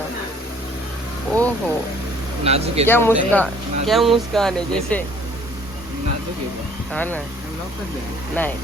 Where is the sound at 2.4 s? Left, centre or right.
Right.